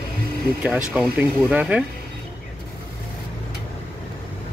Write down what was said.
ये cash counting हो रहा है।